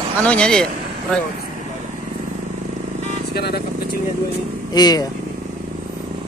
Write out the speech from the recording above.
Anunya dia. Kan ada kap kecilnya juga ini. Iya.